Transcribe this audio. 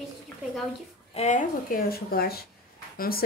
De pegar o de fora. É, porque é o chocolate. Vamos.